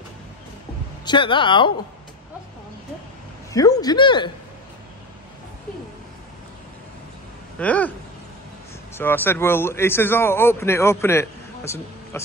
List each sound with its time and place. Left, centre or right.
1.0 s speech: centre
3.7 s speech: centre
7.5 s speech: centre
8.9 s speech: centre